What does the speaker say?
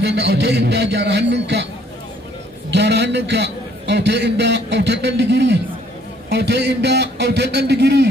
Auta Inda, gyara hannunka, gyara hannunka. Auta Inda, autan ɗan digiri, auta Inda, autan ɗan digiri.